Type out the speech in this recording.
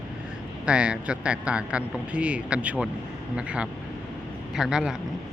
แต่จะแตกต่างกันตรงที่กันชนนะครับ ทางด้านหลัง